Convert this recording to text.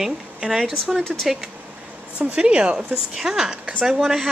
And I just wanted to take some video of this cat because I want to